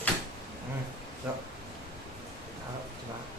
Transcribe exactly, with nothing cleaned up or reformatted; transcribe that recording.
အင်းဆိုတော့ဒါတော့ဒီမှာ။